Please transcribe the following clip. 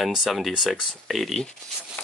N7680.